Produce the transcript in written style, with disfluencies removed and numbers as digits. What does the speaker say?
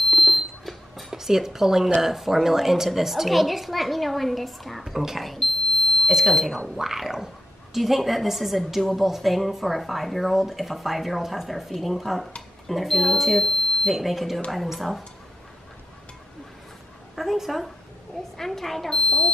See, it's pulling the formula into this tube. Okay, just let me know when to stop. Okay. It's going to take a while. Do you think that this is a doable thing for a 5-year-old if a 5-year-old has their feeding pump and their feeding tube? You think they could do it by themselves? I think so. Yes, I'm tired of holding.